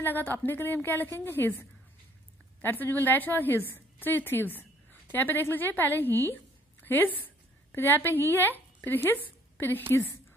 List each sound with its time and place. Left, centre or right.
0.0 s a woman's voice: left